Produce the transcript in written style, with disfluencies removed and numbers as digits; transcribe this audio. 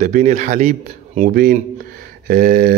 بين الحليب وبين.